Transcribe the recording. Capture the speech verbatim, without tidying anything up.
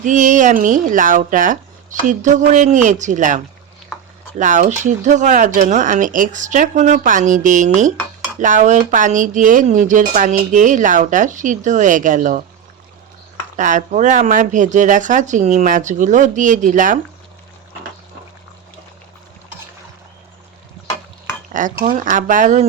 দিয়ে আমি লাউটা সিদ্ধ করে নিয়েছিলাম। লাউ সিদ্ধ করার জন্য আমি এক্সট্রা কোনো পানি দিইনি, লাউয়ের পানি দিয়ে, নিজের পানি দিয়ে লাউটা সিদ্ধ হয়ে গেল। তারপরে আমার ভেজে রাখা চিংড়ি মাছগুলো দিয়ে দিলাম। এখন আবারও।